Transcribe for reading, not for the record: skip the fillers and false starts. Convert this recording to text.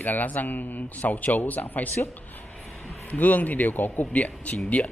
Là la răng 6 chấu dạng phay xước. Gương thì đều có cụp điện, chỉnh điện.